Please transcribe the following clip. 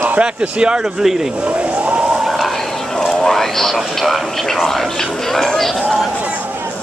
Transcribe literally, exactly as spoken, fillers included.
Practice the art of leading. I know I sometimes drive too fast.